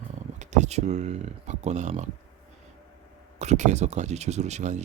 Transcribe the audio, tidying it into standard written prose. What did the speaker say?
막 대출 받거나 막 그렇게 해서까지 주소로 시간이.